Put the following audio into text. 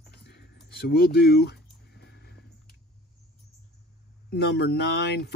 So we'll do number 9